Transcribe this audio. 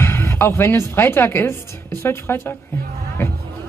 Auch wenn es Freitag ist. Ist heute Freitag? Ja.